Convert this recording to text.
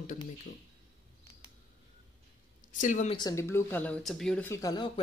ఉంటుంది మీకు. Silver mix అండి, blue colour, it's beautiful colour.